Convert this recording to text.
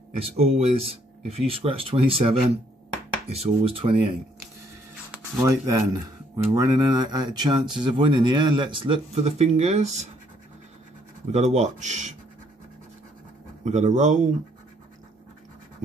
It's always, if you scratch 27, it's always 28. Right then, we're running out of chances of winning here. Let's look for the fingers. We've got a watch. We've got a roll.